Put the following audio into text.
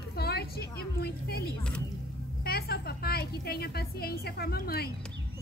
Forte e muito feliz. Peça ao papai que tenha paciência com a mamãe.